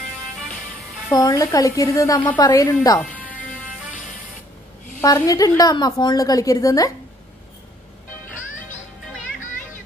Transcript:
ഫോണിൽ കളിക്കരുതെന്ന് അമ്മ പറയലുണ്ടോ? പറഞ്ഞിട്ടുണ്ടോ അമ്മ ഫോണിൽ കളിക്കരുതെന്ന്?